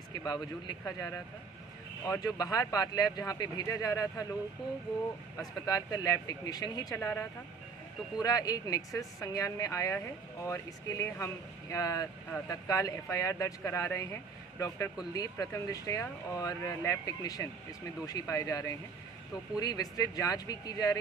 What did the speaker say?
इसके बावजूद लिखा जा रहा था और जो बाहर पाथ लैब जहाँ पे भेजा जा रहा था लोगों को, वो अस्पताल का लैब टेक्नीशियन ही चला रहा था। तो पूरा एक नेक्सस संज्ञान में आया है और इसके लिए हम तत्काल एफआईआर दर्ज करा रहे हैं। डॉक्टर कुलदीप प्रथम दृष्टया और लैब टेक्नीशियन इसमें दोषी पाए जा रहे हैं। तो पूरी विस्तृत जांच भी की जा रही।